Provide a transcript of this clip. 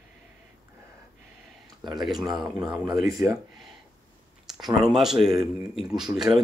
La verdad que es una delicia. Son aromas incluso ligeramente